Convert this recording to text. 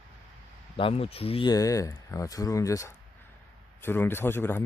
나무 주위에 주로 이제 서식을 합니다.